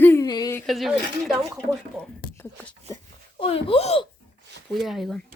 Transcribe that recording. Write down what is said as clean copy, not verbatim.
가지고 아, 이 나무 갖고 싶어. 갖고 싶다. 어, 이거 뭐야 이건?